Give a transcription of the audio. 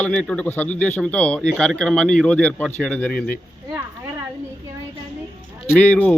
అనేటువంటి ఒక సదుద్దేశంతో ఈ కార్యక్రమాన్ని ఈరోజు ఏర్పాటు చేయడం జరిగింది. మీరు.